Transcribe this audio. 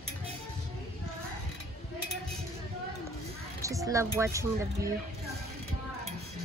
Just love watching the view.